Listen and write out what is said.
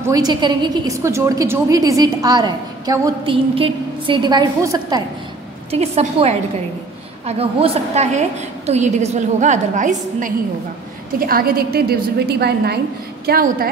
वही चेक करेंगे कि इसको जोड़ के जो भी डिजिट आ रहा है क्या वो 3 के से डिवाइड हो सकता है, ठीक है, सबको ऐड करेंगे, अगर हो सकता है तो ये डिविजिबल होगा, अदरवाइज नहीं होगा, ठीक है। आगे देखते हैं डिविजिबिलिटी बाय 9 क्या होता है।